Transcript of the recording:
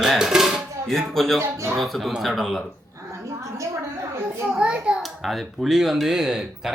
இதுக்கு கொஞ்சம் ரோசை தூக்கி சாப்பிட்டா நல்லா இருக்கும். அது புளி வந்து.